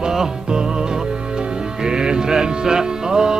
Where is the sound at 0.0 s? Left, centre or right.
Centre.